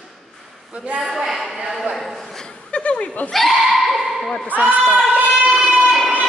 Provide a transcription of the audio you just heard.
Get out of the way. Get out of the way. We both. We're at the same spot.